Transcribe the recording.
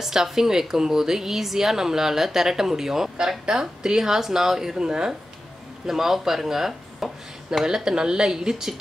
Stuffing வைக்கும்போது ஈஸியாக நம்மளால் திரட்ட முடியும். கரெக்டாக 3 ஹார்ஸ் நான் இருந்தேன். இந்த மாவு பாருங்கள், இந்த வெல்லத்தை நல்லா இடிச்சிட்டு.